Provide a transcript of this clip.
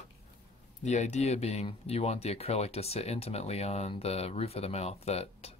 The idea being you want the acrylic to sit intimately on the roof of the mouth that